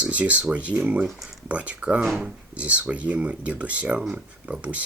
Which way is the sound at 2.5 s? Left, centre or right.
Right.